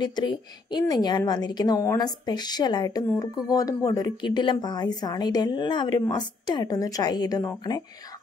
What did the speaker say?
3. ഇന്ന് ഞാൻ വന്നിരിക്കുന്ന ഓണം സ്പെഷ്യലായിട്ട് നുറുക്ക് ഗോതമ്പ് കൊണ്ടൊരു കിടിലം പായസമാണ്. ഇതെല്ലാവരും മസ്റ്റായിട്ടൊന്ന് ട്രൈ ചെയ്ത് നോക്കണേ.